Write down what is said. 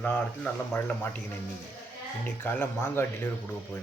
எல்லா இடத்துலையும் நல்லா மழையில் மாட்டிக்கினேன். இன்றைக்கி காலைல மாங்காய் டெலிவரி கொடுக்க போயிருந்தேன்.